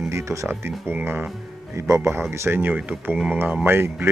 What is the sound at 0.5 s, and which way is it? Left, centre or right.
Speech, right.